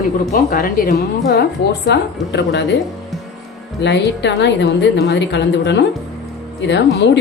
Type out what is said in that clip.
கொடுப்போம். கரண்டி ரொம்ப ஃபோர்ஸாக விட்டுறக்கூடாது. லைட்டாக தான் இதை வந்து இந்த மாதிரி கலந்து விடணும். இதை மூடி.